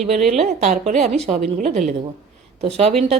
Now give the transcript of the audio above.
বেরোলে তারপরে আমি সয়াবিনগুলো ঢেলে দেবো। তো সয়াবিনটা।